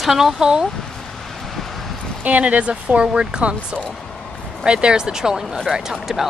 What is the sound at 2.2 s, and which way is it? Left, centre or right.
Speech, right.